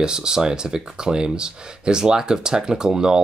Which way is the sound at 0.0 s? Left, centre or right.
Right.